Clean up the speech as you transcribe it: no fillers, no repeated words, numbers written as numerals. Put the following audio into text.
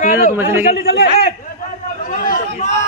শুনে না তোমার নাকি?